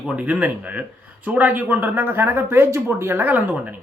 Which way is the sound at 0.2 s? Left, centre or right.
Right.